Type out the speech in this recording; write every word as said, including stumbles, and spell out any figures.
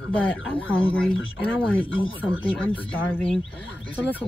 But I'm hungry and I want to eat something. I'm starving. So let's go.